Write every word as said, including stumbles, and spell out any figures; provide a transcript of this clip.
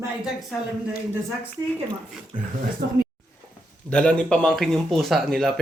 Maar ik dacht, ik zal hem in de, in de zak steken, maar dat is toch niet. Dala ni pamangkin yung pusa nila.